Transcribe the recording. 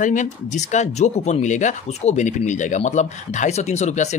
में जिसका जो कूपन मिलेगा उसको बेनिफिट मिल जाएगा। मतलब 250-300 रुपया से।